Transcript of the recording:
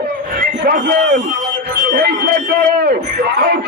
যখন এই সেক্টরে।